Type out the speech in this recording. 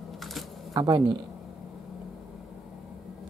Apa ini?